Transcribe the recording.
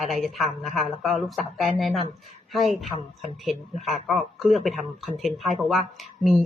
อะไรจะทำนะคะ แล้วก็ลูกสาวก็แนะนำให้ทำคอนเทนต์นะคะ ก็เลือกไปทำคอนเทนต์ไพ่เพราะว่ามี